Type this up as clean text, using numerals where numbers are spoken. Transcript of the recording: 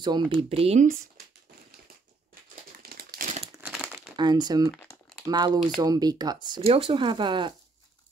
Zombie brains and some Mallow zombie guts. We also have a